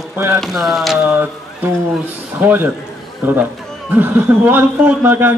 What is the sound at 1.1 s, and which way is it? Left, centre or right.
Speech, right.